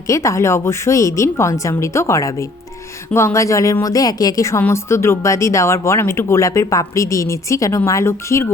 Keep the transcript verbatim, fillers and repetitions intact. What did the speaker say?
তাহলে অবশ্যই এই দিন পঞ্চামৃত করাবে। গঙ্গা জলের মধ্যে একে একে সমস্ত দ্রব্যাদি দেওয়ার পর আমি একটু গোলাপের পাপড়ি দিয়ে নিচ্ছি, কেন মা লক্ষ্মীর।